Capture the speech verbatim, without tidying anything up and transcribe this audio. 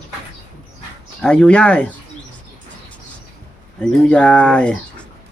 อายุยาย อายุยาย